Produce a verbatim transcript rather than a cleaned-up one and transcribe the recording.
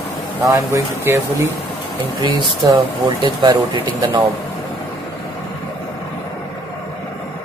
Now I am going to carefully increase the voltage by rotating the knob.